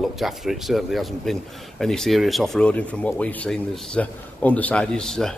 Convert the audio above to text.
Looked after. It certainly hasn't been any serious off-roading from what we've seen. There's underside is